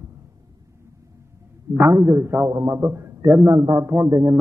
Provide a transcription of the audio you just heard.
གདངས་དེ་ལ་བཞག་དགོས་རེད་མ་གཏོགས་དེབ་ནང་ལ་ཕར་མཐོང་བསྡད་མཁན།